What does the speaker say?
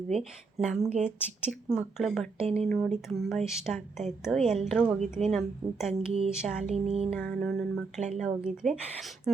ನಮಗೆ ಚಿಕ್ಕ ಚಿಕ್ಕ ಮಕ್ಕಳ ಬಟ್ಟೆನೇ ನೋಡಿ ತುಂಬ ಇಷ್ಟ ಆಗ್ತಾಯಿತ್ತು. ಎಲ್ಲರೂ ಹೋಗಿದ್ವಿ, ನಮ್ಮ ತಂಗಿ, ಶಾಲಿನಿ, ನಾನು, ನನ್ನ ಮಕ್ಕಳೆಲ್ಲ ಹೋಗಿದ್ವಿ.